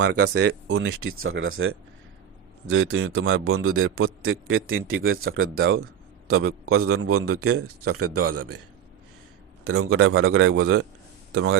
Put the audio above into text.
তোমার কাছে 19টি চকলেট আছে। যদি তুমি তোমার বন্ধুদের প্রত্যেককে 3টি করে চকলেট দাও, তবে কতজন বন্ধুকে চকলেট দেওয়া যাবে? তাহলে অঙ্কটা ভালো করে বোঝো। তোমার।